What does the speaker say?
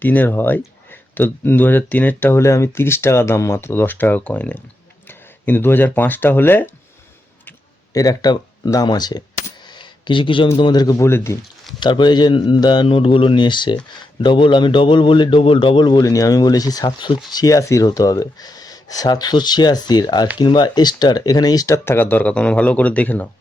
2003-এর হয়, তো 2003-এরটা হলে আমি 30 টাকা দাম মাত্র 10 টাকা কয়েনে। কিন্তু 2005টা হলে এর একটা দাম আছে। কিছু কিছু আমি তোমাদেরকে বলে দিই। তারপরে এই যে নোটগুলো নিয়ে এসছে ডবল, আমি ডবল বলি, ডবল ডবল বলিনি, আমি বলেছি 786-র হতে হবে, 786-র আর কিংবা স্টার, এখানে স্টার থাকার দরকার, তোমরা ভালো করে দেখে নাও।